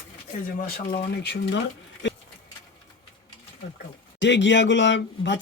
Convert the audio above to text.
এই যে মাশাআল্লাহ অনেক সুন্দর। যে গিয়াগুলো।